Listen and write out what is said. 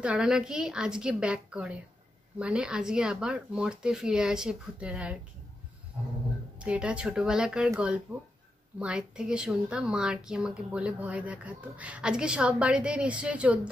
তারা নাকি আজকে ব্যাক করে, মানে আজকে আবার মর্তে ফিরে আসে ভূতেরা আর কি। তো এটা ছোটোবেলাকার গল্প, মায়ের থেকে শুনতাম, মা আর কি আমাকে বলে ভয় দেখাতো। আজকে সব বাড়িতেই নিশ্চয়ই 14।